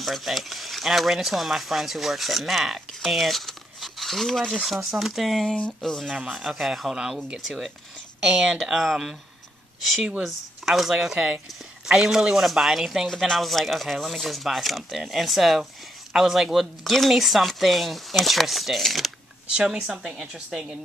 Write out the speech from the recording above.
Birthday, and I ran into one of my friends who works at MAC, and ooh, I just saw something. Ooh, never mind. Okay, hold on, we'll get to it. And I was like, okay, I didn't really want to buy anything, but then I was like, okay, let me just buy something. And so I was like, well, give me something interesting. Show me something interesting and